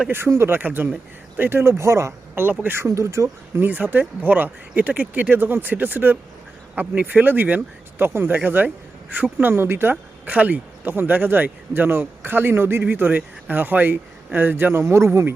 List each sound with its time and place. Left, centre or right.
0.3 s speech: right
0.6 s speech: right
2.3 s speech: right
2.7 s speech: right
3.6 s speech: right
10.2 s speech: right